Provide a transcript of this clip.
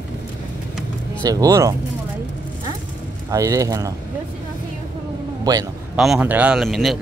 ¿Seguro? Ahí déjenlo. Bueno, vamos a entregar a la Minel.